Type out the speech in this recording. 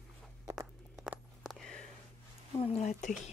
I'm glad to hear.